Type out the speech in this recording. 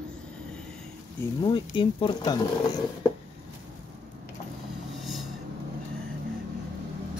Y muy importante.